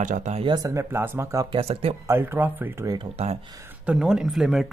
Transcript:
जाता है। यह असल में प्लाज्मा का आप कह सकते हो अल्ट्रा फिल्ट्रेट होता है। तो नॉन इन्फ्लेमेटरी।